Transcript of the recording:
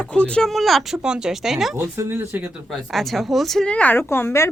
খুচরা মূল্য 850, তাই না? হোলসেল নিলে সেক্ষেত্রে প্রাইস। আচ্ছা, হোলসেলের আরো কমবে। আর